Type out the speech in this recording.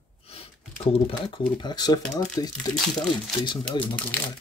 Cool little pack, cool little pack. So far, decent value, I'm not gonna lie.